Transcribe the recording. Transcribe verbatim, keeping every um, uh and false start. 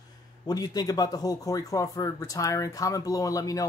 What do you think about the whole Corey Crawford retiring? Comment below and let me know.